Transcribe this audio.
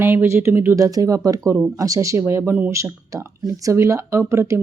ऐवजी तुम्ही दुधाचाही वापर करून अशा शेवया बनवू शकता आणि चवीला अप्रतिम.